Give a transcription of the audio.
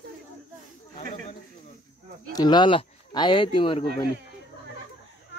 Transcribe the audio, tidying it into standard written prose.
ल ल आयो है तिमीहरूको पनि।